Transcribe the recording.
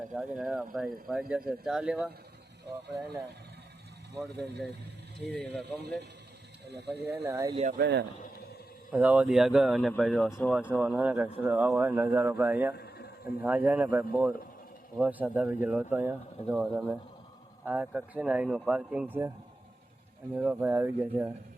ચાલીને ભાઈ જશે ચા લેવા, તો આપણે એને મોડું થઈને થઈ ગઈ હવે કમ્પ્લીટ. અને પછી એને આઈલી આપણે એને જવા દઈએ આગળ. અને ભાઈ જો સવાર સવારનો ને કંઈક આવો હે નજારો ભાઈ અહીંયા. અને આજે ને ભાઈ બહુ વરસાદ આવી ગયેલો હતો અહીંયા. જો તમે, આ કંઈક છે ને અહીંનું પાર્કિંગ છે. અને જો ભાઈ આવી ગયા છે.